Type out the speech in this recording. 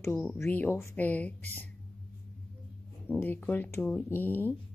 To v of x is equal to e.